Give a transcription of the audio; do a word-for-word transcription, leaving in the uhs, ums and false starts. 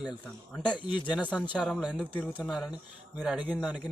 వెళ్తాను. అంటే ఈ జన సంచారంలో ఎందుకు తిరుగుతున్నారని మీరు అడిగిన దానికి.